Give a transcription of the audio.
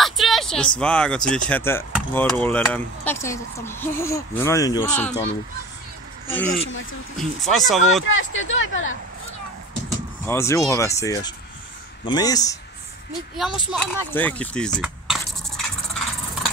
Ezt vágod, hogy egy hete van rolleren. Megtanítottam. De nagyon gyorsan tanul. Gyorsan megtanultam. Fasza volt. Hátra estél, dőlj bele! Az jó, ha veszélyes. Na mész? Ja, most már meg. Take it easy.